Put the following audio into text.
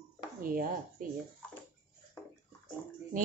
Iya, api ya.